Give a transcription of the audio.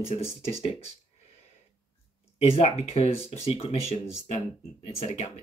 Into the statistics. Is that because of secret missions then instead of Gambit?